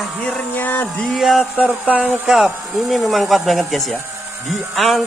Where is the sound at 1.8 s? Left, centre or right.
Right.